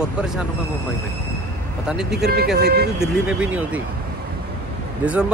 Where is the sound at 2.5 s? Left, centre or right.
Right.